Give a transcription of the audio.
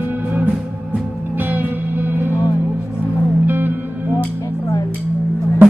(no speech)